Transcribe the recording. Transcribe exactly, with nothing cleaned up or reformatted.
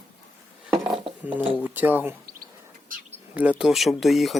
Нову тягу. Для того, щоб доїхати.